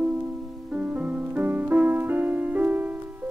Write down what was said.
(no speech)